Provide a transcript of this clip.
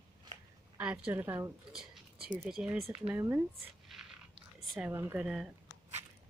I've done about 2 videos at the moment, so I'm gonna